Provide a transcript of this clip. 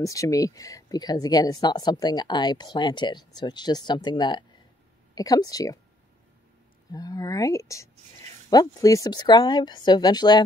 To me, because again, it's not something I planted. So it's just something that it comes to you. All right. Well, please subscribe. So eventually I have